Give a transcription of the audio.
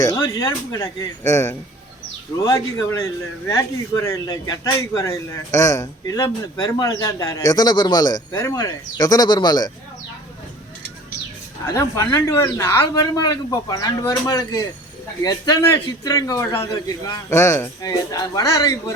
100 செருப்பு கிடக்கு. ரூபாய்க்கு கவலை இல்லை, வேட்டிக்கு குறை இல்லை, சட்டைக்கு குறை இல்லை. எல்லாம் பெருமாள் தான் தார. எத்தனை பெருமாள்? பெருமாள். எத்தனை பெருமாள்? அதான் 12 பேர், 4 பெருமாளுக்கு. இப்போ 12 பெருமாளுக்கு எத்தனை சித்திரங்க கொண்டாந்து வச்சிருக்கோம். வடஅறை.